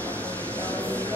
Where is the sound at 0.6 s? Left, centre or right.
Left.